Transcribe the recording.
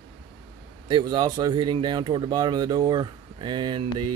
It was also hitting down toward the bottom of the door, and the